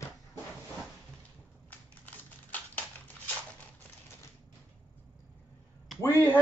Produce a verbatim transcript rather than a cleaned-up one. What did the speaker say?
We